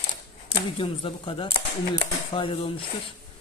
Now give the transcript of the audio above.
Bu videomuz da bu kadar. Umuyorum faydalı olmuştur.